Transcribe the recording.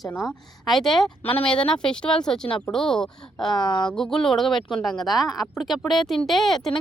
అయితే మనం ఏదైనా ఫెస్టివల్స్ వచ్చినప్పుడు గుగ్గుళ్ళు ఉడకబెట్టుకుంటాం కదా, అప్పటికప్పుడే తింటే.